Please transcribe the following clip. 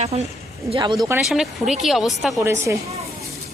এখন যাবো দোকানের সামনে, খুঁড়ে কি অবস্থা করেছে।